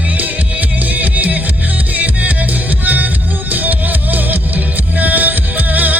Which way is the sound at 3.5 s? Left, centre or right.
Right.